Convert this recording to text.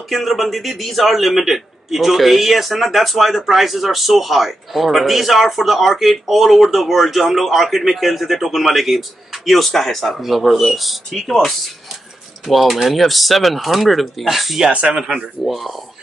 के अंदर बनती थी। These are limited. ये जो AES है ना, that's why the prices are so high. But these are for the arcade all over the world, जो हम लोग आर्केड में खेलते थे टोकन वाले गेम्स, ये उसका है सारा। जबरदस्त। ठीक है boss. Wow, man, you have 700 of these. Yeah, 700. Wow.